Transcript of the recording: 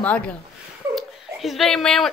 My God. He's very man.